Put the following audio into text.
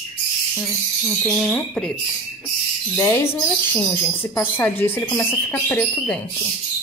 Não tem nenhum preto. 10 minutinhos, gente. Se passar disso, ele começa a ficar preto dentro.